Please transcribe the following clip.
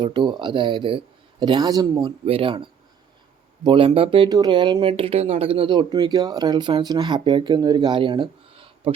അതായത് രാജൻ മോൻ വരാണ്. അപ്പോൾ എംബാപ്പെ ടു റയൽ മാഡ്രിഡ് നടക്കുന്നത് ഒട്ടുമിക്ക റയൽ ഫാൻസിനെ ഹാപ്പിയാക്കുന്ന ഒരു കാര്യമാണ്.